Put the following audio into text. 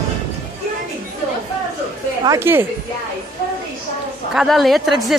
Aqui. Cada letra é